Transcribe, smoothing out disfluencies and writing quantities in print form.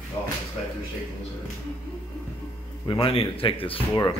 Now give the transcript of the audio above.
Oh, it's back there shaking his head. We might need to take this floor up.